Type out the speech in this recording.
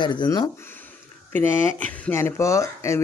കരുതുന്നു. പിന്നെ ഞാനിപ്പോൾ.